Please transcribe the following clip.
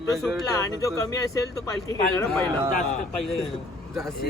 तो सुटला आणि जो कमी असेल तो पालखी घेणार पहिला. जास्त पहिले. जास्ती.